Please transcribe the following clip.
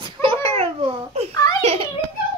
Horrible.